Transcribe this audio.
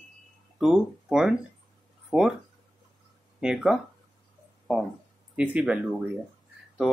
2.4 mega ohm इसकी value हो गई है। तो।